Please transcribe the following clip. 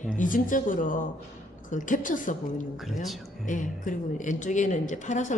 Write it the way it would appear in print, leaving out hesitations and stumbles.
이중적으로 그 겹쳐서 보이는 거예요. 그렇죠. 예. 그리고 왼쪽에는 이제 파라솔.